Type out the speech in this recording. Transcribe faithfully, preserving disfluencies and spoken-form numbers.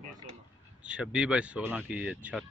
छब्बीस बाई सोलह की ये छत।